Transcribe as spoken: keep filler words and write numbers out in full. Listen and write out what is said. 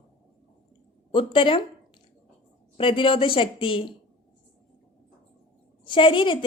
ഉത്തരം പ്രതിരോധ ശക്തി. ശരീരത്തിൽ.